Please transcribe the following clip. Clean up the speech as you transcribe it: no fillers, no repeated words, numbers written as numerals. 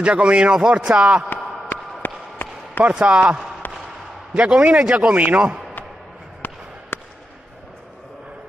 Giacomino, forza! Forza! Giacomino e Giacomino.